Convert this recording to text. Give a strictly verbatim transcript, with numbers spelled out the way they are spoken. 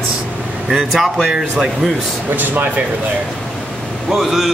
And the top layer is like mousse. Which is my favorite layer. Whoa, so there's